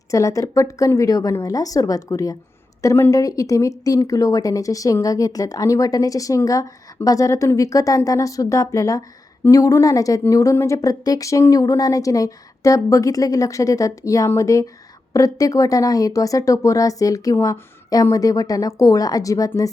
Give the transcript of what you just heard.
चला तर पटकन व्हिडिओ बनवायला सुरुवात करूया. तर मंडळी, इथे मी 3 किलो वाटाण्याच्या शेंगा घेतल्यात आणि वाटाण्याच्या शेंगा बाजारातून विकत आणताना सुद्धा आपल्याला निवडून आणायच्या आहेत. निवडून म्हणजे प्रत्येक शेंग निवडून आणायची नाही, त्या बघितलं की लक्षात येतात यामध्ये प्रत्येक वाटाणा आहे तो असा टपोरा असेल किंवा यामध्ये वाटाणा कोवळा अजिबात नसेल.